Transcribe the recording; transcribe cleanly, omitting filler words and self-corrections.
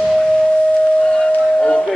Oké.